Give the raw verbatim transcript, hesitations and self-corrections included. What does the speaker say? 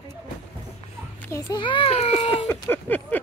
Okay, say hi.